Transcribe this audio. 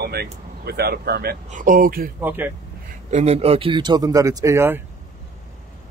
Filming without a permit. Oh, okay. Okay. And then can you tell them that it's AI?